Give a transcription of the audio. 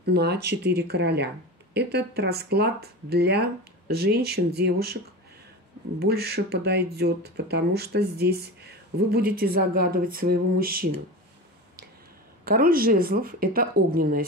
На 4 короля. Этот расклад для женщин, девушек больше подойдет, потому что здесь вы будете загадывать своего мужчину. Король жезлов – это огненная